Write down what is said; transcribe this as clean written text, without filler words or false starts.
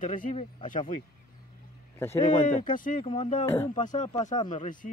Te recibe, allá fui. ¿Taller de cuánto? ¿Qué hacés? ¿Cómo andás? Pasá, pasá, me recibe.